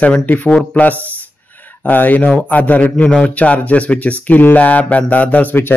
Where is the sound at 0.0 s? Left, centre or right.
Left.